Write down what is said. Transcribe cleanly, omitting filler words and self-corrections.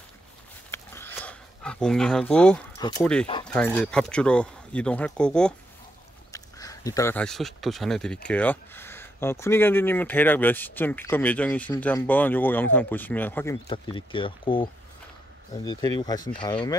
몽이하고 꼬리 다 이제 밥 주러 이동할 거고, 이따가 다시 소식도 전해드릴게요. 쿠니견주님은 대략 몇 시쯤 픽업 예정이신지 한번 요거 영상 보시면 확인 부탁드릴게요. 이제 데리고 가신 다음에.